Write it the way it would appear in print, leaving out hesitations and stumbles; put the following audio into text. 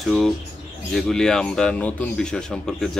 যেগুলি আমরা নতুন বিষয় সম্পর্কে।